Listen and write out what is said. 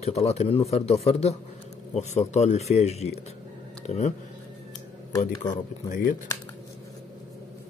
طلعت منه فردة وفردة وصلتها للفيش ديت، تمام. وادي كهربتنا اهيت.